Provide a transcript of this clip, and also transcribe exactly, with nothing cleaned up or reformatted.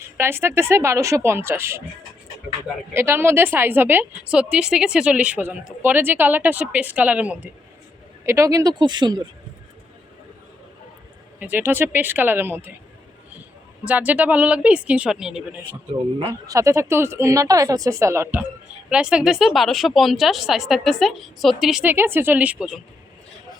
Price থাকতেছে বারোশো পঞ্চাশ। এটার মধ্যে সাইজ হবে ছত্রিশ থেকে ছেচল্লিশ পর্যন্ত। পরে যে কালারটা হচ্ছে পেস্ট কালারের মধ্যে, এটাও কিন্তু খুব সুন্দর। এই যে এটা হচ্ছে পেস্ট কালারের মধ্যে। যার যেটা ভালো লাগবে স্ক্রিনশট নিয়ে নেবেন। সাথে ওড়না। সাথে থাকতে উন্নাটা, এটা হচ্ছে স্যালোয়ারটা। প্রাইস থাকতেছে বারোশো পঞ্চাশ, সাইজ থাকতেছে ছত্রিশ থেকে ছেচল্লিশ পর্যন্ত।